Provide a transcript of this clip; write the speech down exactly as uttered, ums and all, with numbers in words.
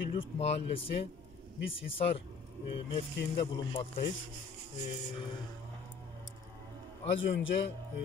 Yurt Mahallesi Mishisar e, mevkiinde bulunmaktayız. E, az önce e,